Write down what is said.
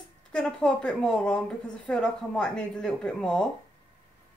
I'm going to pour a bit more on because I feel like I might need a little bit more.